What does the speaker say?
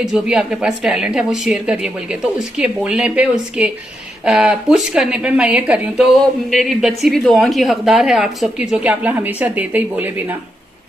जो भी आपके पास टैलेंट है वो शेयर करिए बोल के। तो उसके बोलने पे, उसके पुश करने पे मैं ये कर रही हूँ। तो मेरी बच्ची भी दुआओं की हकदार है आप सबकी, जो कि आप लोग हमेशा देते ही बोले बिना।